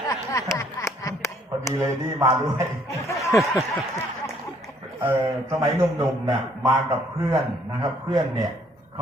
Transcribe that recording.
พอดี lady มาด้วย สมัยหนุ่มๆเนี่ยมากับเพื่อนนะครับ เพื่อนเนี่ย